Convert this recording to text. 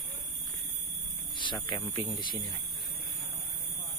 Bisa camping di sini nih.